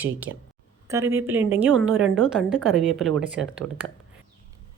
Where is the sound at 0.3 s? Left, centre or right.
Right.